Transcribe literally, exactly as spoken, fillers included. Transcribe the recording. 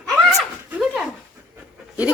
ഇങ്ങോട്ടാണ്.